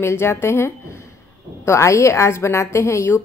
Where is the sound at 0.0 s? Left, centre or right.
Left.